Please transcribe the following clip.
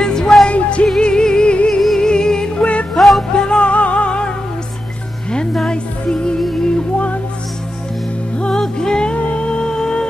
Is waiting with open arms, and I see once again.